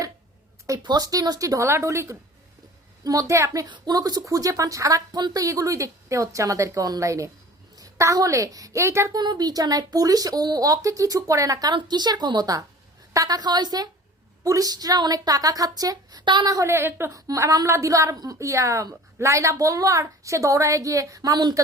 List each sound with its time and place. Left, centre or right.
0.8 s speech: right
3.0 s a woman's voice: right
9.1 s speech: right
11.7 s a woman's voice: right
14.4 s speech: right
16.2 s speech: right
16.5 s a woman's voice: right
17.2 s a woman's voice: right